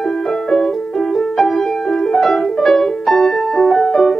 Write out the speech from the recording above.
(no speech)